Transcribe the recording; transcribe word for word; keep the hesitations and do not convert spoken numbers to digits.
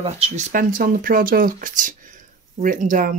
I've actually spent on the product, written down.